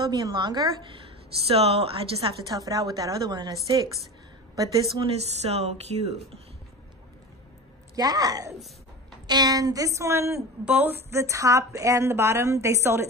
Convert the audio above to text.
Being longer, so I just have to tough it out with that other one in a 6. But this one is so cute. Yes. And this one, both the top and the bottom, they sold it.